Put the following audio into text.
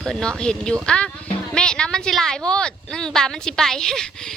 เพิ่นเนาะเห็นอยู่อ่ะแม่น้ำมันสิหลายโพดนึ่งปลามันสิไป